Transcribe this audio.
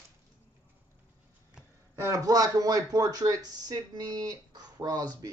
And a black and white portrait, Sidney Crosby.